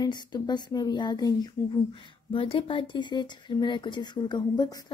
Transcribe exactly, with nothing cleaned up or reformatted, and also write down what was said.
Friends तो बस मैं अभी आ गई हूँ बर्थडे पार्टी से। तो फिर मेरा कुछ स्कूल का होमवर्क था।